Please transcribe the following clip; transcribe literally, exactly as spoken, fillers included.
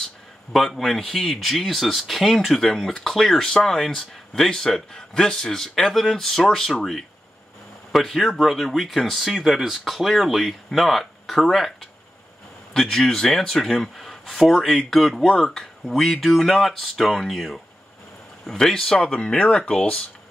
But when he, Jesus, came to them with clear signs, they said, "This is evident sorcery." But here, brother, we can see that is clearly not correct. The Jews answered him, "For a good work we do not stone you." They saw the miracles.